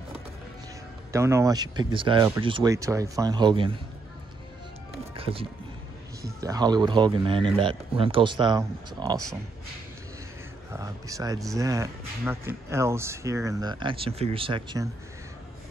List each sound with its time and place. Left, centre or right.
1.1 s speech: centre
5.1 s speech: centre
10.7 s speech: centre